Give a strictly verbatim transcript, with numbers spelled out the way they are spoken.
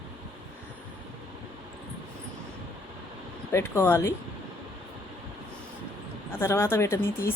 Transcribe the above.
పెట్టుకోవాలి. ఆ తర్వాత వీటిని తీసి.